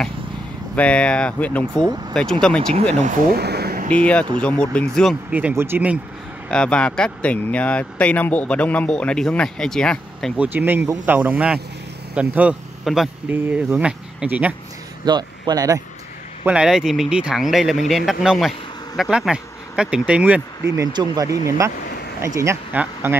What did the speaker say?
Về huyện Đồng Phú, về trung tâm hành chính huyện Đồng Phú, đi Thủ Dầu Một Bình Dương, đi thành phố Hồ Chí Minh và các tỉnh Tây Nam Bộ và Đông Nam Bộ là đi hướng này anh chị ha. Thành phố Hồ Chí Minh, Vũng Tàu, Đồng Nai, Cần Thơ, vân vân, đi hướng này anh chị nhé. Rồi quay lại đây. Quay lại đây thì mình đi thẳng đây là mình lên Đắk Nông này, Đắk Lắk này, các tỉnh Tây Nguyên, đi miền Trung và đi miền Bắc anh chị nhé. Đó, và ngày